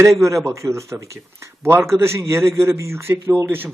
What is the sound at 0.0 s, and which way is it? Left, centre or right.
A man's voice, right.